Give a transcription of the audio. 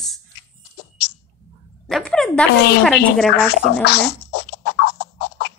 Dá pra parar de gravar aqui, não, né?